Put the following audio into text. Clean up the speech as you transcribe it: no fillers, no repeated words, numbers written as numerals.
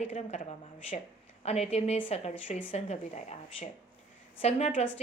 કાર્યક્રમ કરવામાં આવશે અને તેમને સકળ શ્રી સંઘ વિદાય આપશે. સંઘના ટ્રસ્ટી.